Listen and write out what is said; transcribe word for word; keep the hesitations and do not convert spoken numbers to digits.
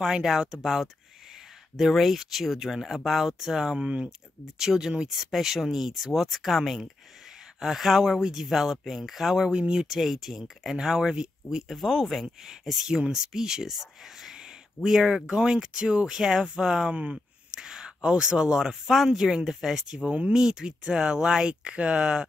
Find out about the rave children, about um, the children with special needs, what's coming, uh, how are we developing, how are we mutating, and how are we, we evolving as human species. We are going to have um, also a lot of fun during the festival, meet with uh, like uh,